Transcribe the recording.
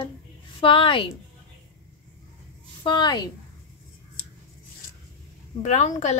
5, 5. Brown color.